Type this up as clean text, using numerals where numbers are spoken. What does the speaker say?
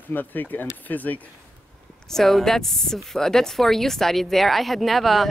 Mathematics and physics. So that's for you studied there. I had never.